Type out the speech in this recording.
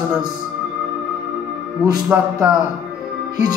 Vuslatta.